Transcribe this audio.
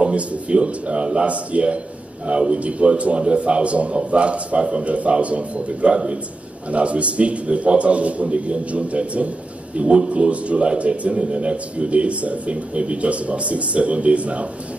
Promise fulfilled. Last year, we deployed 200,000 of that, 500,000 for the graduates. And as we speak, the portal opened again June 13. It would close July 13 in the next few days. I think maybe just about 6-7 days now.